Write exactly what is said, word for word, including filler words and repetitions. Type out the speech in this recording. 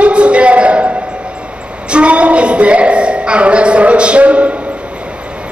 Together through his death and resurrection.